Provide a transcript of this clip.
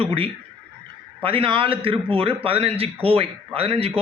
Thoothukudi, 14 Tiruppur, 15 Kovai. 15.